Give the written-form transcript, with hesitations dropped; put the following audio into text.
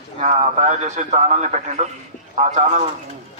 తయారు చేసి ఛానల్ని పెట్టిండు. ఆ ఛానల్.